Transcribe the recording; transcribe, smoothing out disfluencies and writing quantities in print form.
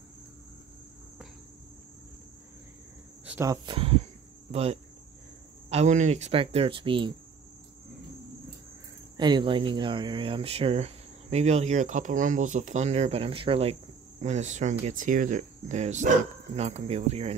Stuff, but I wouldn't expect there to be any lightning in our area, I'm sure. Maybe I'll hear a couple rumbles of thunder, but I'm sure, like, when the storm gets here, there's not gonna be able to hear